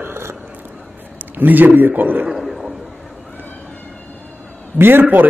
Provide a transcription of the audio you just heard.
নিজে বিয়ে করলেন। বিয়ের পরে।